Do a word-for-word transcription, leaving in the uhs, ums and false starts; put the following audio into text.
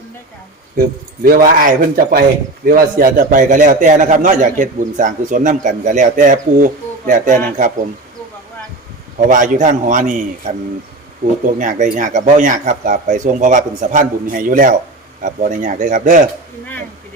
ได้จ้ะ คือหรือว่าอ้ายเพิ่นจะไป หรือว่าเสียจะไปก็แล้วแต่นะครับเนาะอยากเฮ็ดบุญสร้างกุศลนํกันก็แล้วแต่ปู่แล้วแต่นั่นครับผม ปู่บอกว่า เพราะว่าอยู่ทางหอนี่คันปู่ตกยากได้ยากกับบ่ยากครับก็ไปส่งเพราะว่าเป็นสะพานบุญให้อยู่แล้วครับบ่ได้ยากเด้อครับ เด้อ ที่นั่งสิ